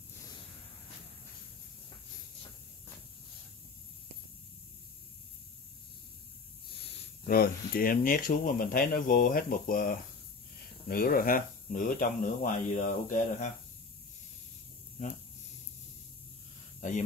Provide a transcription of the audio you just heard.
Rồi chị em nhét xuống mà mình thấy nó vô hết một nửa rồi ha, nửa trong nửa ngoài gì là ok rồi ha. Đó. Tại vì.